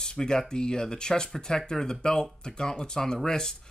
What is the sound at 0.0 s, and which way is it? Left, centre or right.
Speech, centre.